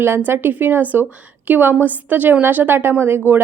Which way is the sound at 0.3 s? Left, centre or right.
Right.